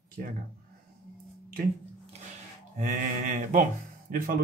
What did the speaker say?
QH. Ok? Bom, ele falou